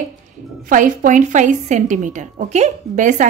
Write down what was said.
5.5 centimetre. Okay, base.